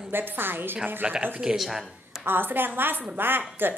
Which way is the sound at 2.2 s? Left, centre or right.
Right.